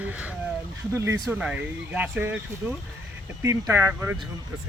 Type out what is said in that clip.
শুধু লিচু নাই, এই গাছে শুধু 3 টাকা করে ঝুলতেছে।